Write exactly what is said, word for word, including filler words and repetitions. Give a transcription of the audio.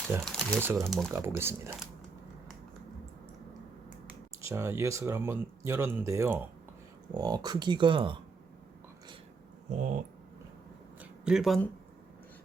자, 이 녀석을 한번 까보겠습니다. 자, 이 녀석을 한번 열었는데요. 어, 크기가 어, 일반